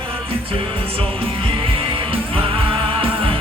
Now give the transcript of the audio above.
ที่เธอส่งยิ้มมา